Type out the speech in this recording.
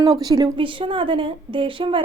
നോക്ക് ശിലു. വിശ്വനാഥന് ദേഷ്യം.